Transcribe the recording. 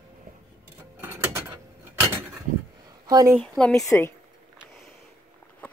Honey, let me see.